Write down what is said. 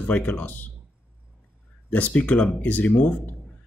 Cervical os. The speculum is removed.